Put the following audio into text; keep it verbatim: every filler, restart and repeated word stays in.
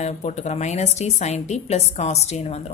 போட்டுக்கிறோம். Minus t sine t plus cos டின்னு வந்துடும்.